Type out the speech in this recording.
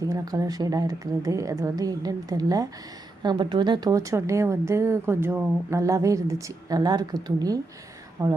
Colour ஷேடாக இருக்கிறது. அது வந்து என்னன்னு தெரில. பட் வந்து துவைச்சோடனே வந்து கொஞ்சம் நல்லாவே இருந்துச்சு. நல்லாயிருக்கு துணி. அவ்வளோ.